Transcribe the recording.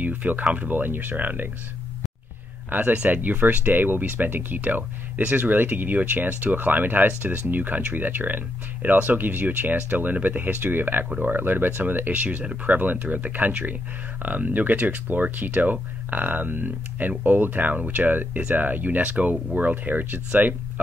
You feel comfortable in your surroundings. As I said, your first day will be spent in Quito. This is really to give you a chance to acclimatize to this new country that you're in. It also gives you a chance to learn about the history of Ecuador, learn about some of the issues that are prevalent throughout the country. You'll get to explore Quito and Old Town, which is a UNESCO World Heritage Site.